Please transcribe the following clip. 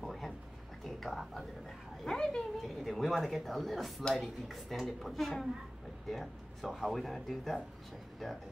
Forehand. Okay, go up a little bit higher. All right, baby. Okay, then we want to get a little slightly extended position right there. So how we gonna do that? Check that.